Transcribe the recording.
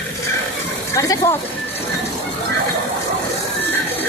What is it for?